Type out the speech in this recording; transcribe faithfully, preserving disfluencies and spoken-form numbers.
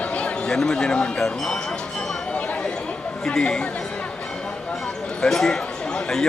జన్మదినం అంటారు. ఇది ప్రతి అయ్యప్ప.